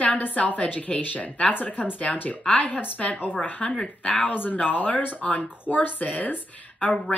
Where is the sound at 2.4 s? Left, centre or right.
Left.